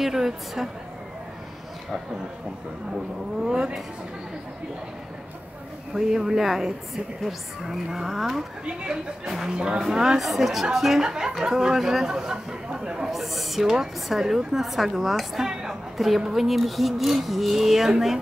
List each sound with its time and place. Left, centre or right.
0.0 s speech: centre
3.4 s speech: centre
5.9 s speech: centre
7.2 s a sound: centre
9.5 s speech: centre
13.1 s speech: centre
16.0 s a sound: centre